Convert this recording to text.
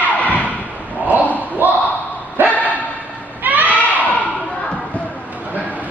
All.